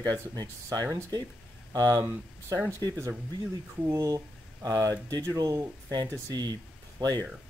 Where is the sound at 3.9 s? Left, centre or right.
Right.